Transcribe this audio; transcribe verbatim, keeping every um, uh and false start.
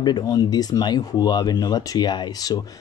Update on this my Huawei Nova three i. So.